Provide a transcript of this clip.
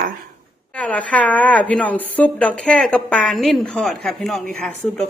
แล้วล่ะค่ะพี่น้องซุปดอกแคกับปลานิ่นทอดค่ะ พี่น้องนี่ค่ะซุปดอก